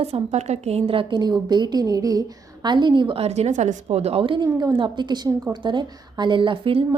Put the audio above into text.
ಸಂಪರ್ಕ ಕೇಂದ್ರಕ್ಕೆ ನೀವು ಭೇಟಿ ನೀಡಿ ಅಲ್ಲಿ ನೀವು ಅರ್ಜಿನ ಸಲ್ಲಿಸ್ಬೋದು. ಅವರೇ ನಿಮಗೆ ಒಂದು ಅಪ್ಲಿಕೇಶನ್ ಕೊಡ್ತಾರೆ, ಅಲ್ಲೆಲ್ಲ ಫಿಲ್.